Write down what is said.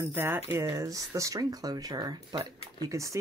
And that is the string closure, but you can see